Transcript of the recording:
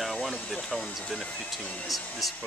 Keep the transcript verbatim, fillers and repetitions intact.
One of the towns benefiting this, this.